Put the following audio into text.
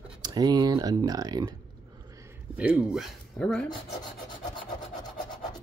And a 9. No. All right.